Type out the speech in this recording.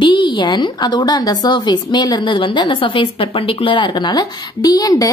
Dn அதோட அந்த surface மேல இருந்தது வந்து அந்த சர்ஃபேஸ் பெர்பெண்டிகுலரா இருக்கனால dn.